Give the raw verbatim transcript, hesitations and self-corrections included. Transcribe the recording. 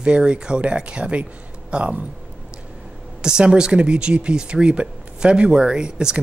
Very Kodak heavy. Um, December is gonna be G P three, but February is gonna